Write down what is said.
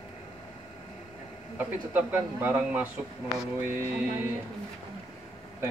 Tapi tetap kan barang masuk melalui.